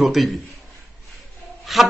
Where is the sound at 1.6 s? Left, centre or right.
Centre.